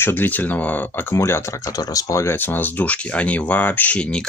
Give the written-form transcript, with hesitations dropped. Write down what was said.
Длительного аккумулятора, который располагается у нас в дужке, они вообще никак.